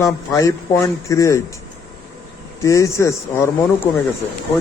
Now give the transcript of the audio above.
5.38, TSH হরমোনও কমে গেছে।